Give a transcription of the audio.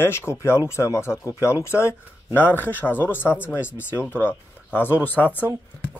Эш копия люксай, мақсад, копия люксай, нархиш 1100 сум. S20 Ultra 1100 сум.